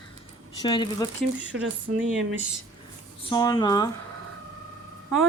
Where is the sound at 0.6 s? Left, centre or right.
Centre.